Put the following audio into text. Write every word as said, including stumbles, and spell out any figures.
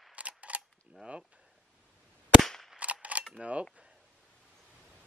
Nope. Nope.